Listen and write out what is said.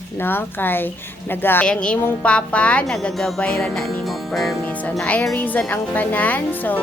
No, kay ang imong papa nagagabay ra na nimo permi. So naay reason ang tanan. So.